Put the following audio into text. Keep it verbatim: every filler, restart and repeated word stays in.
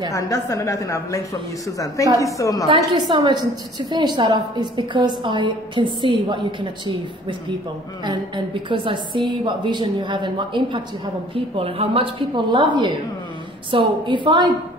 Yeah. And that's another thing I've learned from you, Susan. Thank But you so much. Thank you so much. And to, to finish that off is because I can see what you can achieve with mm. people. Mm. And, and because I see what vision you have and what impact you have on people and how much people love you. Mm. So if I